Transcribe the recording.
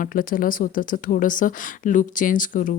म्हटलं चला स्वतःचं थोडंसं लुक चेंज करू.